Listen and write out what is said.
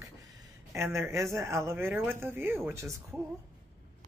And there is an elevator with a view, which is cool.